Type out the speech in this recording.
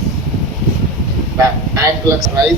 బ్యాంకుల.